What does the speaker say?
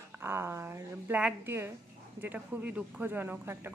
আর black deer, যেটা খুবই দুঃখজনক একটা।